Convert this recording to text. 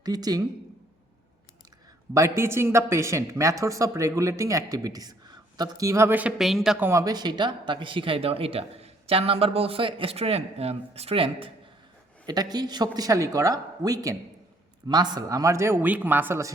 Teaching by teaching the patient methods of regulating activities, অর্থাৎ কীভাবে সে পেইনটা কমাবে সেটা তাকে শিখাই দেওয়া এটা। 4 নাম্বার বলছে স্ট্রেংথ, এটা কি? শক্তিশালী করা। উইকেন মাসেল, আমার যে উইক মাসেল আছে।